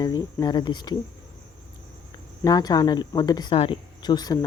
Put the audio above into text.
నరదిష్టి. నా ఛానల్ మొదటిసారి చూస్తున్న.